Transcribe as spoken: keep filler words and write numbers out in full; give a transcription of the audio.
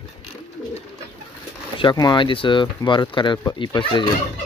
Și acum haideți să vă arăt care îi păstrez eu.